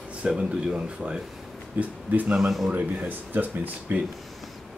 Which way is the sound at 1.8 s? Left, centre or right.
Right.